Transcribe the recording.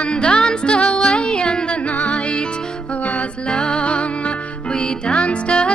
And danced away, and the night was long. We danced.